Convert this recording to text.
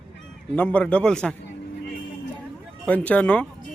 Number double सांग. 95.